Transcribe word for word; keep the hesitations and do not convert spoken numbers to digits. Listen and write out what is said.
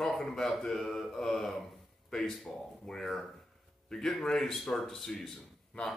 Talking about the um, baseball, where they're getting ready to start the season. Not